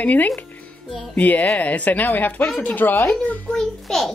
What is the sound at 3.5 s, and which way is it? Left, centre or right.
Speech, centre.